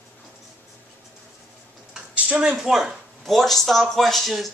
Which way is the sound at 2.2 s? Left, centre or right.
Centre.